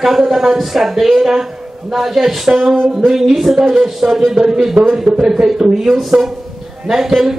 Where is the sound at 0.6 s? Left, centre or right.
Centre.